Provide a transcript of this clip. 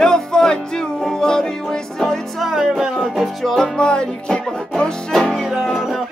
If I do, I'll be wasting all your time, and I'll gift you all of mine. You keep on pushing me down.